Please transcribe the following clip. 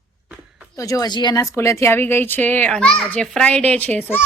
તો જો, જીયાના સ્કૂલેથી આવી ગઈ છે અને આજે ફ્રાઈડે છે, સો.